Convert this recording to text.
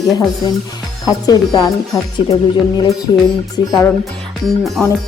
Husband খাচ্ছে, এদিকে আমি খাচ্ছি, তো দুজন মিলে খেয়ে নিচ্ছি, কারণ অনেক।